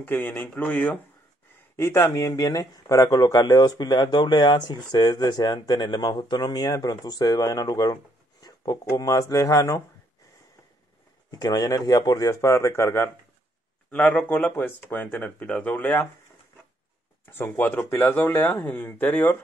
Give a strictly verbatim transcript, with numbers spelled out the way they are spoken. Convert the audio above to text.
Que viene incluido. Y también viene para colocarle dos pilas doble A si ustedes desean tenerle más autonomía. De pronto ustedes vayan a un lugar un poco más lejano y que no haya energía por días para recargar la rocola, pues pueden tener pilas doble A. Son cuatro pilas doble A en el interior.